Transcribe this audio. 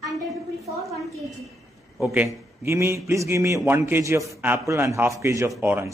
100 rupee for 1 kg. Okay. Please give me 1 kg of apple and half kg of orange.